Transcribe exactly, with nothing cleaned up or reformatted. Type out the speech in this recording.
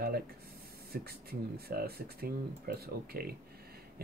Italic sixteen, size sixteen, press OK.